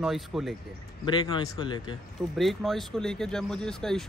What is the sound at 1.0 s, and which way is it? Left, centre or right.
Speech, centre.